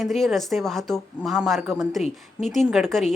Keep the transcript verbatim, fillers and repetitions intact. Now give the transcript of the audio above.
केंद्रीय रस्ते वाहतूक महामार्ग मंत्री नितीन गडकरी.